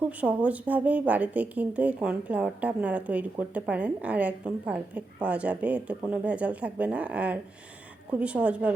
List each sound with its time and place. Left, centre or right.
0.2 s a woman's voice: centre